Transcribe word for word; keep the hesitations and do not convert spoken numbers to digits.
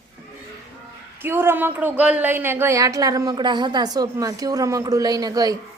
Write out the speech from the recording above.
કયું રમકડું ગર્લ લઈને ગઈ? આટલા રમકડા હતા શોપમાં, કયું રમકડું લઈને ગઈ?